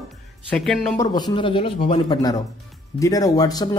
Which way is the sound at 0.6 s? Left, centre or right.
Centre.